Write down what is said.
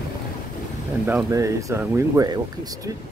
And down there is Nguyễn Huệ Walking Street.